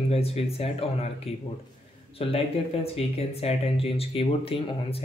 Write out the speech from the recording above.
Guys will set on our keyboard. So like that friends, we can set and change keyboard theme on.